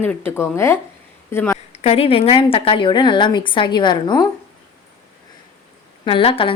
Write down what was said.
விட்டுக்கோங்க. இது கறி வெங்காயம் தக்காளியோடு நல்லா மிக்ஸ் ஆகி வரணும். நல்லா கலந்து.